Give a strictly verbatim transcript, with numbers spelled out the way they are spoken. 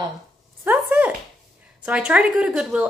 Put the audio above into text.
So that's it. So I try to go to Goodwill.